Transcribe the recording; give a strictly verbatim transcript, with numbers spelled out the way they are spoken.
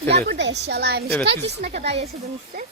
Ya burada yaşıyorlarmış. Kaç Evet, biz- yaşına kadar yaşadınız siz?